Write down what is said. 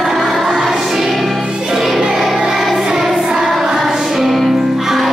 Salaši.